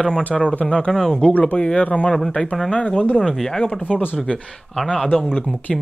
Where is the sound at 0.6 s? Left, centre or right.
Left.